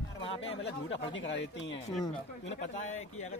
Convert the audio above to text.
वहाँ पे मतलब झूठा फर्जी करा देती हैं। उन्हें पता है कि अगर।